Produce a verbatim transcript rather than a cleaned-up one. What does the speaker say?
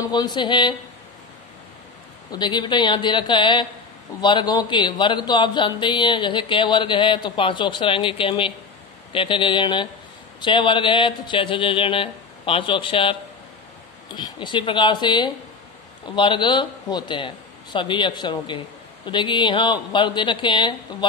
कौन से हैं? तो देखिए बेटा यहाँ दे रखा है वर्गों के। वर्ग तो आप जानते ही हैं, जैसे क वर्ग है तो पांचों अक्षर आएंगे क में, क ख ग घ ण। च वर्ग है तो च छ ज झ ण, पांचों अक्षर। इसी प्रकार से वर्ग होते हैं सभी अक्षरों के। तो देखिए यहाँ वर्ग दे रखे हैं, तो।